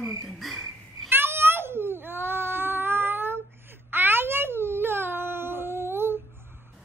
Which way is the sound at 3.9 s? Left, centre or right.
Right.